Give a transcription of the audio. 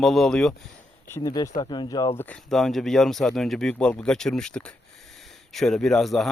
Balığı alıyor. Şimdi 5 dakika önce aldık. Daha önce bir yarım saat önce büyük balık kaçırmıştık. Şöyle biraz daha.